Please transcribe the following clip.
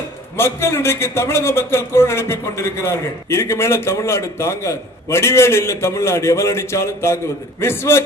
மக்கள் இன்றைக்கு தமிழக மக்கள் குரல் எழுப்பிக் கொண்டிருக்கிறார்கள். இதுக்கு மேல தமிழ்நாடு தாங்காது. வடிவேலு இல்ல தமிழ்நாடு, எவ்வளவு அடிச்சாலும் தாங்குவது. விஸ்வ.